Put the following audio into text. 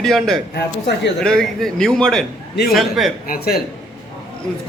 300। হ্যাঁ, 85,000। এটা new model? New. সেলফের? হ্যাঁ, সেলফ।